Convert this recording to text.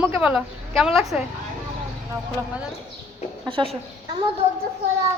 মুখে বলো কেমন লাগছে? আসো আসো। আমার দরজা খোলা।